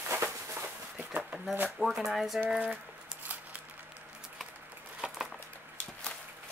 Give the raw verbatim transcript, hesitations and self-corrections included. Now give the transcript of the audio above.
Picked up another organizer.